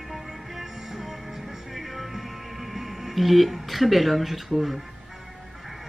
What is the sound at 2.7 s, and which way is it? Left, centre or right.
Speech, centre.